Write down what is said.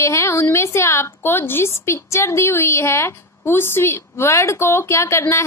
हैं, उनमें से आपको जिस पिक्चर दी हुई है उस वर्ड को क्या करना।